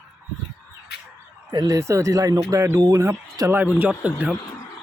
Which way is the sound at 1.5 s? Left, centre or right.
Right.